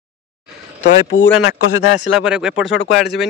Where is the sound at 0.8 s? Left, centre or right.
Left.